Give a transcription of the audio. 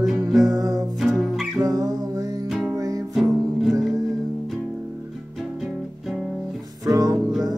Enough to running away from them, from.